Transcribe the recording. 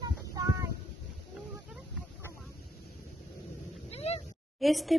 Este.